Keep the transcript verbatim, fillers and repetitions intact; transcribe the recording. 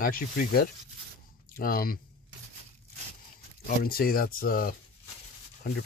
Actually pretty good. Um, I wouldn't say that's uh, hundred.